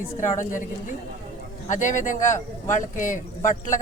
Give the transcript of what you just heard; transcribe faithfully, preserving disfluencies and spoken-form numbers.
తీసుకురావడం జరిగింది. అదేవిధంగా వాళ్ళకి బట్టలు.